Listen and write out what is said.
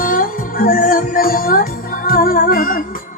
เมืองเหนือ